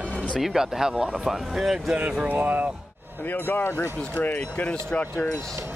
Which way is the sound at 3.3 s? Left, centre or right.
Left.